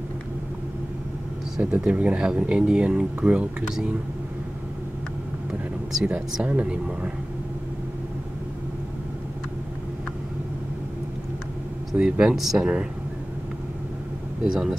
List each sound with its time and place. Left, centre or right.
1.6 s speech: centre
6.4 s speech: centre
11.9 s speech: centre
14.4 s speech: centre